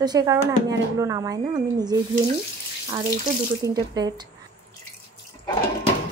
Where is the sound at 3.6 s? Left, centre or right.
Centre.